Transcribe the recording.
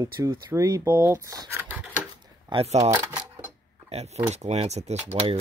2, 3 bolts. I thought at first glance that this wire